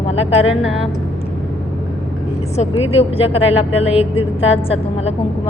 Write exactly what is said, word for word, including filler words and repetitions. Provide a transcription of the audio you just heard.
मला, कारण सगळी देवपूजा करायला आपल्याला एक दीड तास जातो. मला कुंकुम.